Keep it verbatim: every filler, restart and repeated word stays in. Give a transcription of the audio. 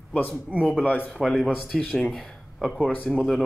Was mobilized while he was teaching a course in modern.